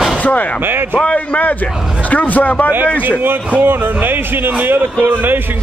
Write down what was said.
Slam Magic. By Magic. Scoop slam by Nation. Magic In one corner, Nation in the other corner. Nation.